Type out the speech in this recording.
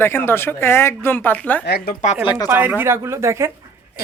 দেখেন দর্শক, একদম পাতলা, একদম পাতলা একটা পায়ের গিরাগুলো দেখেন।